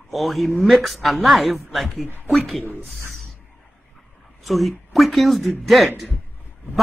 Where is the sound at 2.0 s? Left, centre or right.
Left.